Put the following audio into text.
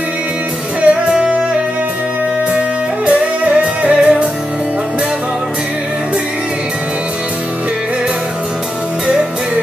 Cared. I never really cared. Yeah.